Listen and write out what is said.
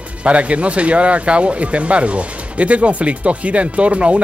para que no se llevara a cabo este embargo. Este conflicto gira en torno a una